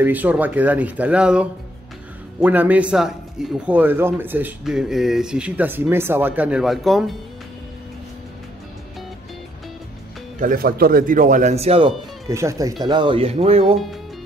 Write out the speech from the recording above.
Televisor va a quedar instalado. Una mesa y un juego de dos sillitas y mesa va acá en el balcón. Calefactor de tiro balanceado que ya está instalado y es nuevo.